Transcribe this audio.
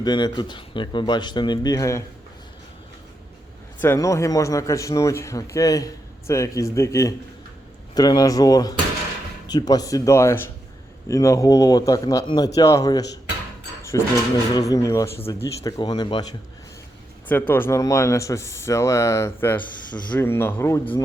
Людини тут, як ви бачите, не бігає. Це ноги можна качнути, окей. Це якийсь дикий тренажер. Типа сідаєш і на голову так натягуєш. Щось не зрозуміло, що за діч, такого не бачу. Це теж нормальне щось, але теж жим на грудь.